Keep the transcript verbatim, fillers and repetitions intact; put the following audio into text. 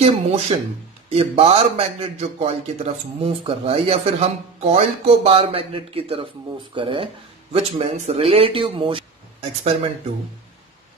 के मोशन, ये bar magnet जो कॉइल की तरफ मूव कर रहा है या फिर हम कॉइल को बार मैग्नेट की तरफ मूव करें, which means relative motion. Experiment two.